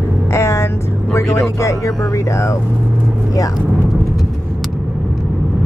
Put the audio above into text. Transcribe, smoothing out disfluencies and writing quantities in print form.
And we're going to get your burrito. Yeah.